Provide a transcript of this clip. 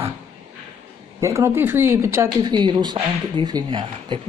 Ya kena TV, pecah TV, rusak nanti TV-nya.